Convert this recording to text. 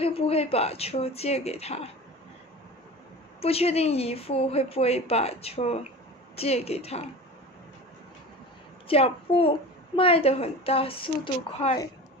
会不会把车借给他。不确定姨父会不会把车借给他。脚步迈得很大，速度快。